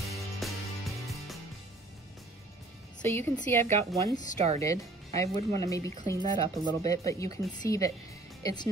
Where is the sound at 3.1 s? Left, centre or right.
Centre.